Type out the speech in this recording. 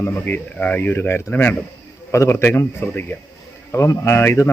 നമുക്ക് ഈ ഒരു കാര്യത്തിന് വേണ്ടത്. അപ്പോൾ അത് പ്രത്യേകം ശ്രദ്ധിക്കുക. അപ്പം ഇത്.